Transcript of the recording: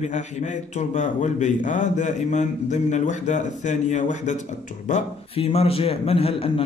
حماية التربة والبيئة، دائما ضمن الوحدة الثانية وحدة التربة، في مرجع منهل.